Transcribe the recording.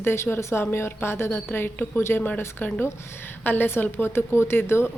ಸಿದ್ದೇಶ್ವರ ಸ್ವಾಮಿಯವ್ರ ಪಾದದ ಹತ್ರ ಇಟ್ಟು ಪೂಜೆ ಮಾಡಿಸ್ಕೊಂಡು ಅಲ್ಲೇ ಸ್ವಲ್ಪ ಹೊತ್ತು ಕೂತಿದ್ದು.